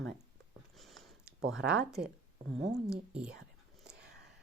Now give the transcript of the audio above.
Пограти у мовні ігри.